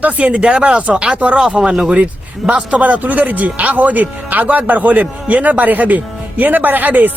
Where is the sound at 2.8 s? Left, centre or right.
Right.